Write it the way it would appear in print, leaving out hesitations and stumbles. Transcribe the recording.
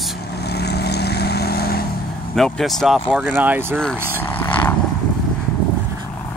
No pissed off organizers.